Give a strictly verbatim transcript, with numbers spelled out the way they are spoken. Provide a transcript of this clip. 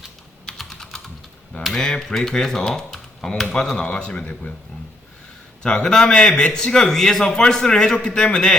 그 다음에 브레이크해서 반복문 빠져나가시면 되고요. 음. 자, 그 다음에 매치가 위에서 false를 해줬기 때문에.